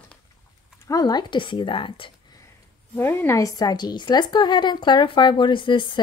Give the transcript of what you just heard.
I like to see that. Very nice, Saggies. Let's go ahead and clarify what is this